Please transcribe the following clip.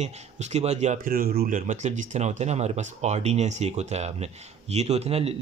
उसके बाद या फिर रूलर, मतलब जिस तरह होता है ना हमारे पास ऑर्डिनेंस एक होता है, आपने ये तो होता है ना।